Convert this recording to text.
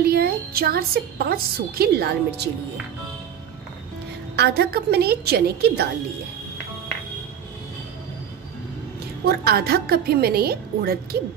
लिया है, 4 से 5 सूखी लाल मिर्ची ली है, आधा कप मैंने ये चने की दाल ली है और आधा कप ही मैंने ये उड़द की।